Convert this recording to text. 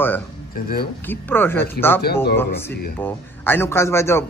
Olha. Entendeu? Que projeto da boba, cipó. Aí no caso vai